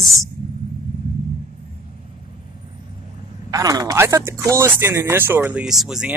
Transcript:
I don't know. I thought the coolest in the initial release was the